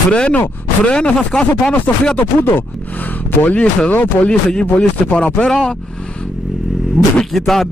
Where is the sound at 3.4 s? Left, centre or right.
Left.